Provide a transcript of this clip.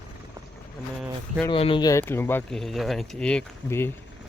અને ખેડવાનું જાય એટલું બાકી છે. અહીંથી 1, 2.